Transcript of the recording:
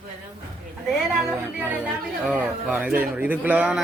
ஓ, இதுக்குள்ள தான்.